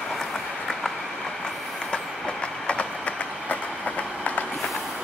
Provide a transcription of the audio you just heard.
(no speech)